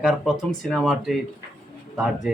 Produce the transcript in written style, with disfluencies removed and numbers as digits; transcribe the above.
তার প্রথম সিনেমাটির তার যে।